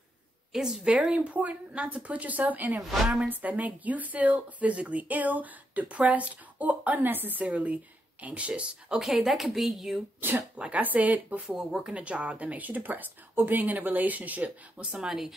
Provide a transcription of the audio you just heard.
It's very important not to put yourself in environments that make you feel physically ill, depressed, or unnecessarily anxious. Okay, that could be you, like I said before, working a job that makes you depressed, or being in a relationship with somebody.